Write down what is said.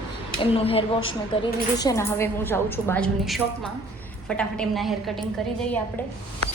એમનું hair wash મેં કરી દીધું છે ને હવે હું જાઉં છું બાજુની શોપમાં. ફટાફટ એમના હેર કટિંગ કરી દઈએ આપણે.